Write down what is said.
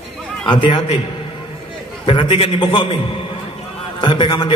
Hati-hati. Perhatikan di bokokmi. Tapi pengaman di.